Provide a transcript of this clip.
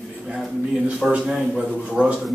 It happened to me in this first game, whether it was rust or